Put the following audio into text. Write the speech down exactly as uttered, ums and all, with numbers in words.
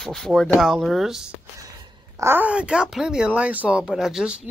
For four dollars. I got plenty of Lysol, but I just,